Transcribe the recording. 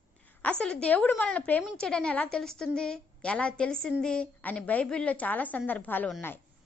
అసలు దేవుడు మనల్ని ప్రేమించాడని ఎలా తెలుస్తుంది, ఎలా తెలిసింది అని బైబిల్లో చాలా సందర్భాలు ఉన్నాయి.